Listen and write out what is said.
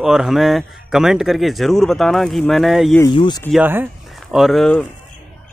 और हमें कमेंट करके ज़रूर बताना कि मैंने ये यूज़ किया है। और।